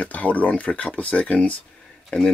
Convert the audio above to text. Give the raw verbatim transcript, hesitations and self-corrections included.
Have to hold it on for a couple of seconds and then